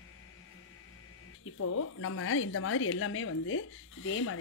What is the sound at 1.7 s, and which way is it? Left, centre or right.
A woman's voice, left.